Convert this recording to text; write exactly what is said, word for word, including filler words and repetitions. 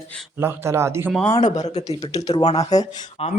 அல்லாஹ் தாலா அதிகமான பரக்கத்தை பெற்றுத் தருவானாக. ஆமீன்.